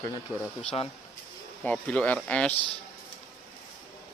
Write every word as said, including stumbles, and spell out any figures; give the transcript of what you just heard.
Harganya dua ratusan. Mobil R S.